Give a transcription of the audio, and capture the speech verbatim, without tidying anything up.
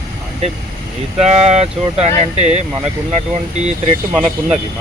అంటే మిగతా చోట అని అంటే మనకున్నటువంటి థ్రెట్ మనకున్నది.